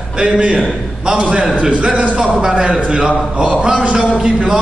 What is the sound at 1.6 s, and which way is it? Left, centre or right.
Speech, right.